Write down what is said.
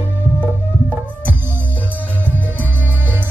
(no speech)